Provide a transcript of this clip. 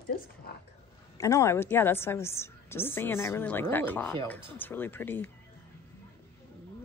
This clock. I know, that's what I was just saying. I really like that clock. Cute. It's really pretty.